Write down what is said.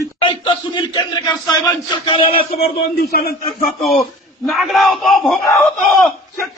आयुक्त सुनील केंद्रेकर साहेबांच्या कार्यालयासमोर 2 दिवसानंतर जातो, नागडा होतो, भोंगळा होतो.